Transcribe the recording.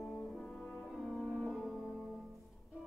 (no speech)